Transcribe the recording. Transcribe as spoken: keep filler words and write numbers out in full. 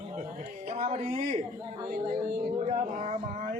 ยาพามาดี โอ้ยาพามา